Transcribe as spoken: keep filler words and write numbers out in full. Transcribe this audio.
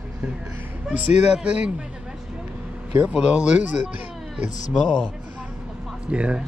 You see that thing? Careful, don't lose it. It's small. Yeah.